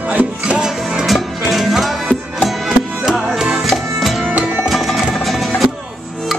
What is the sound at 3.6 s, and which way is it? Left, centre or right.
Music, centre.